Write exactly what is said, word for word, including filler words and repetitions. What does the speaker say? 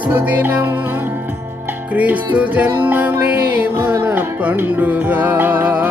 సుదినం, క్రీస్తు జన్మమే మన పండుగ.